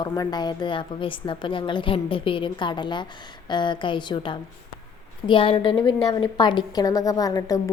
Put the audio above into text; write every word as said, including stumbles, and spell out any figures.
ഓർമ്മ ഉണ്ടായത്. അപ്പോൾ വിശന്നപ്പോൾ ഞങ്ങൾ രണ്ടുപേരും കടല കഴിച്ചു കേട്ടോ. ധ്യാനുട്ടന് പിന്നെ അവന് പഠിക്കണം എന്നൊക്കെ പറഞ്ഞിട്ട്.